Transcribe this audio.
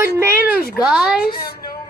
Manners, guys.